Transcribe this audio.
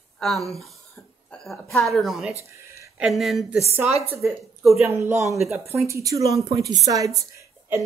a pattern on it. And then the sides of it go down long. They've got pointy, two long pointy sides. And